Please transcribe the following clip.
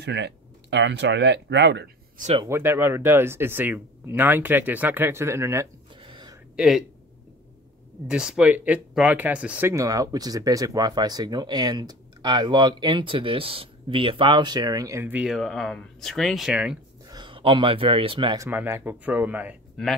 Ethernet, or I'm sorry, that router. So what that router does, it's a non-connected, it's not connected to the internet. It broadcasts a signal out, which is a basic Wi-Fi signal, and I log into this via file sharing and via screen sharing on my various Macs, my MacBook Pro and my